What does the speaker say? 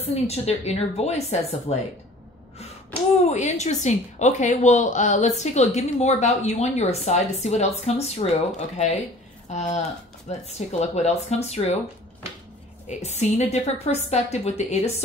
Listening to their inner voice as of late. Ooh, interesting. Okay, well, let's take a look. Give me more about you on your side to see what else comes through, okay? Let's take a look what else comes through. Seeing a different perspective with the Eight of